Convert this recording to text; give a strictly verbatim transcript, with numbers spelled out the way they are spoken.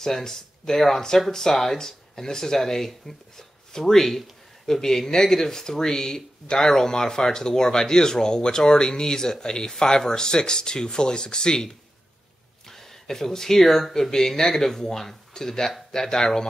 Since they are on separate sides, and this is at a three, it would be a negative three die roll modifier to the War of Ideas roll, which already needs a, a five or a six to fully succeed. If it was here, it would be a negative one to the that, that die roll.